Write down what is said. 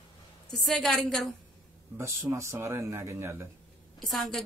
Tissee gaariin garuu በሱ ማሰማሪያ እናገኛለን። Isaan.